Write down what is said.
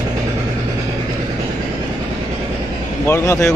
বরগুনা থেকে।